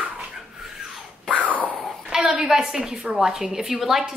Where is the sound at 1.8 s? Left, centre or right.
Centre.